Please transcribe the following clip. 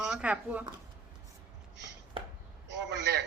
ค่ะปู่ โอ้ มันแล้ง